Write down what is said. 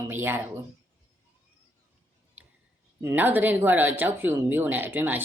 မရတော့ဘူး။နောက်သတင်းတစ်ခုကတော့ကျောက်ဖြူမြို့နယ်အတွင်းမှာ